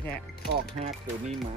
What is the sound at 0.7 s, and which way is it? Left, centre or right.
Speech, right.